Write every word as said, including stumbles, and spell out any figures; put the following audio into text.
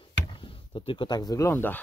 To tylko tak wygląda.